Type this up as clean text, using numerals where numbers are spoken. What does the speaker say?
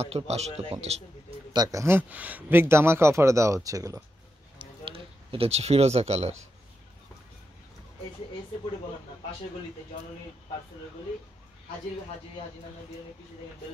মাত্র 550 টাকা। হ্যাঁ, বিগ ধামাকা অফারে দেওয়া হচ্ছে এগুলো। এটা হচ্ছে ফিরোজা কালার। এসে পড়ে বলেন না, পাশের গলিতে জননীর পার্সেলের গলি, হাজির হাজি হাজি নামে বিরিয়ানি পিছিয়ে দেখেন।